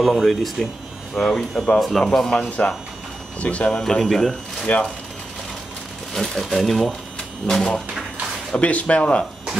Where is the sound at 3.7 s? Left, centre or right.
Centre.